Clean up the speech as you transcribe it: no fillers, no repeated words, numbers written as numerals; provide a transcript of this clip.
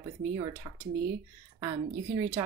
With me or talk to me, you can reach out.